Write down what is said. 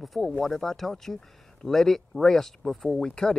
Before, what have I taught you? Let it rest before we cut it.